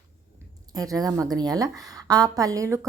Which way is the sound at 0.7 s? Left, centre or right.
Centre.